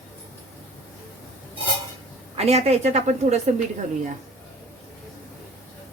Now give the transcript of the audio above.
आणि आता याच्यात आपण थोडंसं मीठ घालूया.